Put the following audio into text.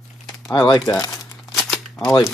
I like that. I like